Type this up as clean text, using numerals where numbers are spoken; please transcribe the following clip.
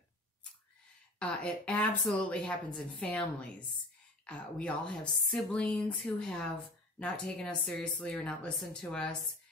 It absolutely happens in families. We all have siblings who have not taken us seriously or not listened to us.